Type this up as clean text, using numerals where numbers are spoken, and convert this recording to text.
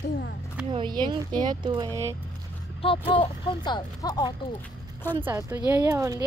Rồi yên chỉ tụi phao phao phao sợ phao ở tù. Phong sợ tụi giờ.